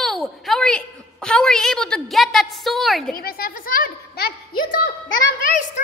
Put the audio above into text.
How are you able to get that sword? Previous episode that you told that I'm very strong.